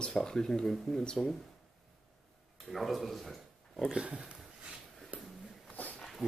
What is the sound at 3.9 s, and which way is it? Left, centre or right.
Speech, right.